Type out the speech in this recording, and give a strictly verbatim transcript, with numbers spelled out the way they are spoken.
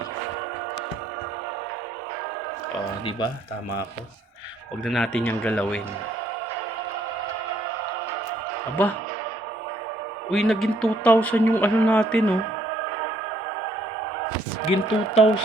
Oh, di ba? Tama ako. Huwag na natin yung galawin. Aba. Uy, naging two thousand yung ano natin, oh. Naging two thousand.